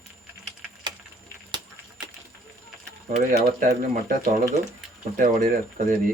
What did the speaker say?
ನೋಡಿ, ಯಾವತ್ತೇ ಆಗಲಿ ಮೊಟ್ಟೆ ತೊಳೆದು ಮೊಟ್ಟೆ ಹೊಡೀರಿ, ಕಲೀರಿ.